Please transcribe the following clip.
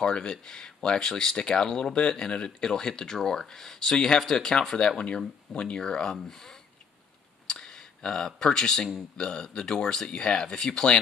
Part of it will actually stick out a little bit, and it'll hit the drawer. So you have to account for that when you're purchasing the doors that you have, if you plan